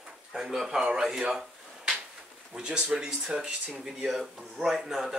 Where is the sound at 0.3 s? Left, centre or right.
Centre.